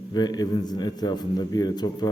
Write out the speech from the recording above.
ve evinizin etrafında bir yere toprağa